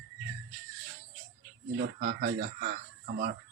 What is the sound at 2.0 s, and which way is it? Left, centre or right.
Speech, right.